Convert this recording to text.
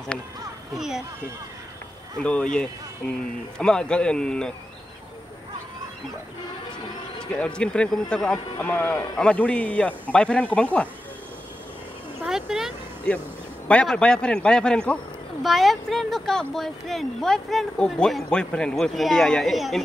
Sena. Iya. Endo iye, ama chiken friend ko meta ko, ama juri, iya, boyfriend ko bangkoa? Boyfriend? Iya, baya friend, baya friend ko? Baya friend do ka, boyfriend, boyfriend ko. Oh, boyfriend, boyfriend. Iya, iya.